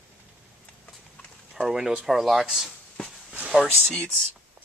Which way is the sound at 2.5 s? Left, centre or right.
Centre.